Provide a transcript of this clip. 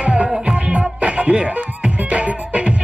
Yeah.